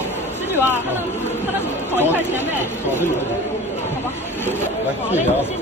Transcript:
19啊，还能少1块钱呗？少1块钱。好吧。来，谢谢啊。